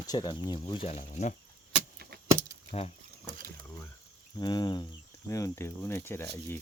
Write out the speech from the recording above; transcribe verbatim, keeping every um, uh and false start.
ချက်တာမြင်ဘူးကြလားပေါ့နော်ဟာ อืมမင်းတို့ဦးနဲ့ချက်တာအရေး။